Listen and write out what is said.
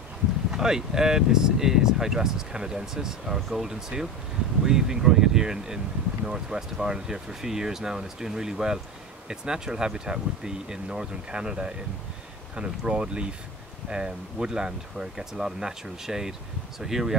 Hi, this is Hydrastis canadensis, our goldenseal. We've been growing it here in northwest of Ireland here for a few years now, and it's doing really well. Its natural habitat would be in northern Canada in kind of broadleaf woodland where it gets a lot of natural shade. So here we